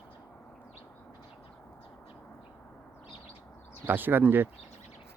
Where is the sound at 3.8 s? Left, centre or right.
Right.